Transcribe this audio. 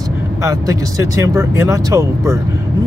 I think it's September and October.